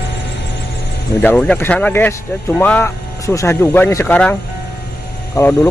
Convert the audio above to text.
Ini jalurnya ke sana guys, cuma susah juga ini sekarang. Kalau dulu.